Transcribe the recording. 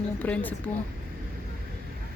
Принципу.